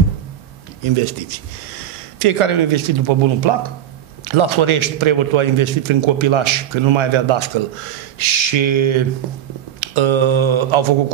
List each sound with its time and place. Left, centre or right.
0.8 s a man's voice: right